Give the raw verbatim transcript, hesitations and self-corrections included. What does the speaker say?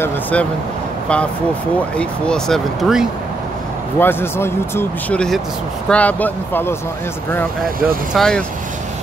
Seven seven five four four eight four seven three. If you're watching this on YouTube, be sure to hit the subscribe button. Follow us on Instagram at Dubs and Tires.